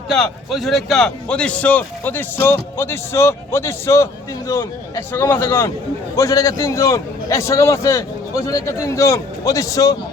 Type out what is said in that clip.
টাকা, 2500 টাকা, 2500, 2500, 2500, 2500, তিনজন 100 কম আছে কন। 2500 টাকা তিনজন, 100 কম আছে। 2500 টাকা তিনজন, 2500।